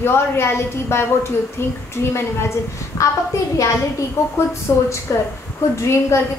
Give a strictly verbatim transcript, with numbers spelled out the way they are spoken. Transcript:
Your reality by what you think, dream and imagine. आप अपनी reality को खुद सोच कर, खुद ड्रीम करके।